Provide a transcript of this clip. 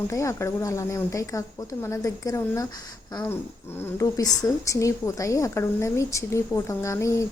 ఉంటాయి, అక్కడ కూడా అలానే ఉంటాయి. కాకపోతే మన దగ్గర ఉన్న రూపీస్ చినిగిపోతాయి, అక్కడ ఉన్నవి చినిగిపోవటం కానీ.